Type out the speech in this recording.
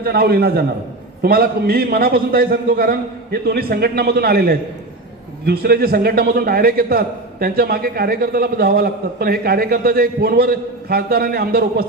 नाव लिहिणार जाणार. तुम्हाला मी मनापासून ताई सांगतो, कारण हे दोन्ही संघटनामधून आलेले आहेत. दुसरे जे संघटनामधून डायरेक्ट येतात त्यांच्या मागे कार्यकर्त्याला धावा लागतात, पण हे कार्यकर्त्याच्या एक फोनवर खासदार आणि आमदार उपस्थित.